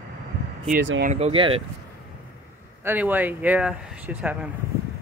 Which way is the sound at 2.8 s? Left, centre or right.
Centre.